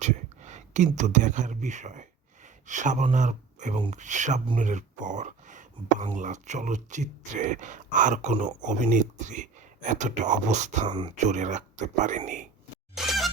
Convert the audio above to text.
কিন্তু দেখার বিষয়, শাবানার এবং শাবনূরের পর বাংলা চলচ্চিত্রে আর কোনো অভিনেত্রী এতটা অবস্থান জোরে রাখতে পারেনি।